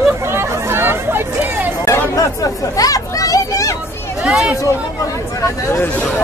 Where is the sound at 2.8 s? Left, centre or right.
Left.